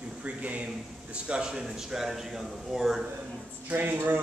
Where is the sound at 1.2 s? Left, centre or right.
Centre.